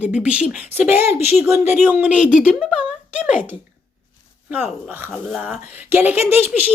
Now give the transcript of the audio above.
Bir şey, Sibel bir şey gönderiyor mu ne dedim mi bana? Demedi. Allah Allah. Geleken de hiçbir şey.